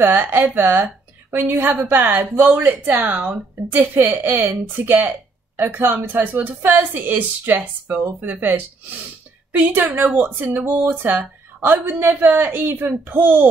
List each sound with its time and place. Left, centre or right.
0.0 s speech: right